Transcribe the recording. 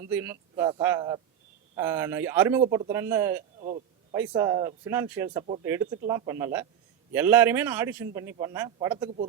வந்து இன்னும் நான் அறிமுகப்படுத்துகிறேன்னு பைசா ஃபினான்ஷியல் சப்போர்ட் எடுத்துட்டுலாம் பண்ணலை. எல்லாரையுமே நான் ஆடிஷன் பண்ணி பண்ணேன். படத்துக்கு.